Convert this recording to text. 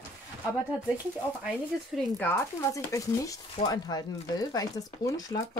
Aber tatsächlich auch einiges für den Garten, was ich euch nicht vorenthalten will, weil ich das unschlagbar